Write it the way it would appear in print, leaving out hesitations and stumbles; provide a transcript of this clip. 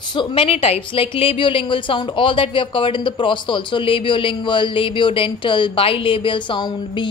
So many types like labiolingual sound, all that we have covered in the prost also. Labiolingual, labiodental, bilabial sound, B,